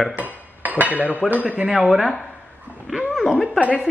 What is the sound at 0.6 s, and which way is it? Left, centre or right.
Cutlery, right.